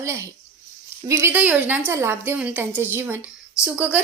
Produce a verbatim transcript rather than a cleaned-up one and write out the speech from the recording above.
आहे. विविध योजनांचा लाभ देऊन त्यांचे जीवन सुखकर.